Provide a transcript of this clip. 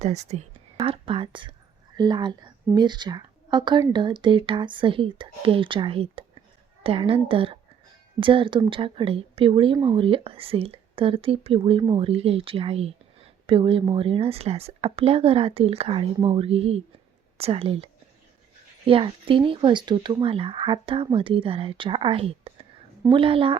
असते. 4-5 लाल मिरच्या अखंड देठासहित घ्यायच्या आहेत. त्यानंतर जर तुमच्याकडे पिवळी मोहरी असेल तर ती पिवळी मोहरी घ्यायची आहे. पिवळी मोहरी नसल्यास आपल्या घरातील काळी मोहरीही चालेल. या तिन्ही वस्तू तुम्हाला हातामध्ये धरायच्या आहेत. मुलाला.